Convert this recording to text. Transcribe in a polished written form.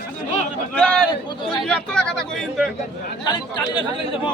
তুই এত টাকা কই।